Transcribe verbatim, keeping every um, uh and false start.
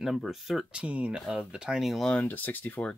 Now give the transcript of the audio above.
Number thirteen of the Tiny Lund sixty-four.